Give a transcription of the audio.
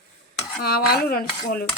ఆవాలు 2 స్పూన్లు.